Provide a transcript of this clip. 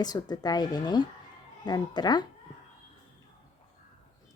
ಸುತ್ತಾ ಇದ್ದೀನಿ. ನಂತರ.